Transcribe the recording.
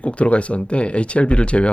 꼭 들어가 있었는데 HLB를 제외하고.